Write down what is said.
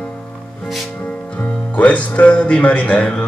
Questa di Marinella.